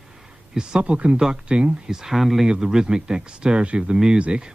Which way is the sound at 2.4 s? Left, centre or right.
Centre.